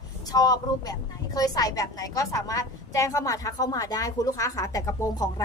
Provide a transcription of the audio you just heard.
ชอบรูปแบบไหน เคยใส่แบบไหนก็สามารถแจ้งเข้ามาทักเข้ามาได้คุณลูกค้าคะแต่กระโปรงของเรา